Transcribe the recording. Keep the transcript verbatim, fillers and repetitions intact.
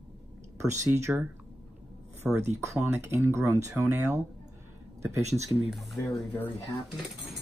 Procedure for the chronic ingrown toenail. The patient's gonna be very, very happy.